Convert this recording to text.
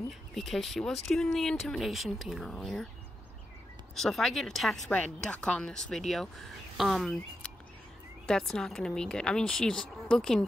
Because she was doing the intimidation thing earlier. So if I get attacked by a duck on this video, that's not gonna be good. I mean, she's looking